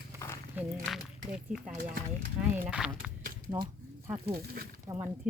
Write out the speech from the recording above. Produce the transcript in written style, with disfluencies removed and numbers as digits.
เห็นเลขที่ตายายให้นะคะ เนาะถ้าถูกรางวัลที่